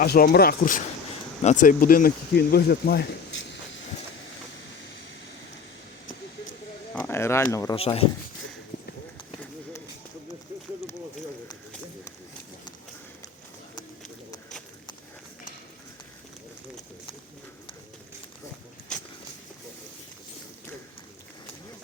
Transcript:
Покажу вам ракурс на цей будинок, який він вигляд має. А, реально вражає.